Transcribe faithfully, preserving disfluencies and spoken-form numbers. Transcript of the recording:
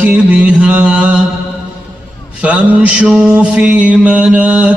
فامشوا في مناكبها.